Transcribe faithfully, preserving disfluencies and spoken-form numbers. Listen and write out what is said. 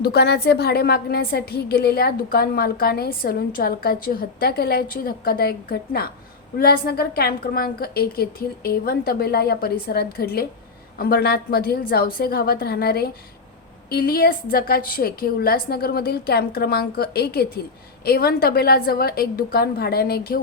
दुकानाचे भाडे मागण्यासाठी गेलेल्या दुकान मालकाने सलून चालकाची हत्या केल्याची धक्कादायक घटना उल्हासनगर कॅम्प क्रमांक एक येथील ए वन तबेला या परिसरात घडले. अंबरनाथमधील जावसे गावात राहणारे इलियस जकात शेख हे उल्हासनगरमधील कॅम्प क्रमांक एक येथील ए वन तबेलाजवळ एक दुकान भाड्याने घेऊन.